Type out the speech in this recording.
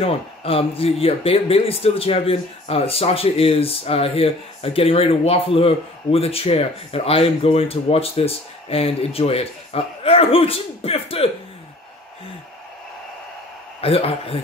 On. Yeah, Bayley's still the champion. Sasha is here getting ready to waffle her with a chair, and I am going to watch this and enjoy it. Oh, she biffed her! I think.